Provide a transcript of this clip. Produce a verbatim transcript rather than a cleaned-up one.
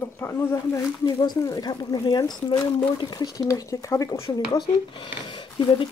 Noch ein paar andere Sachen da hinten gegossen. Ich habe auch noch eine ganz neue Mold gekriegt, die möchte ich, habe ich auch schon gegossen. Die werde ich